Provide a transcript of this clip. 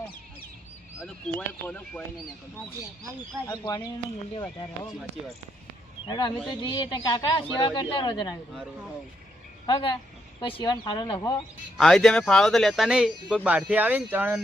અને કુવાય ખોલો, કોઈ નહીં નીકળતું. આ પાણીનું મૂલ્ય વધારે હો. સાચી વાત. હેડો, અમે તો જઈએ ત્યાં કાકા સેવા કરતા રહો જરા. સારું. હો કા કોઈ સેવાનો ફાળો લખો. આવી રીતે અમે ફાળો તો લેતા નહીં, કોઈ બહારથી આવે ને.